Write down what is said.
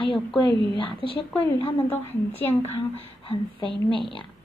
还有鲑鱼啊，这些鲑鱼它们都很健康、很肥美呀。